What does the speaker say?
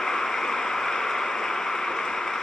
(no speech)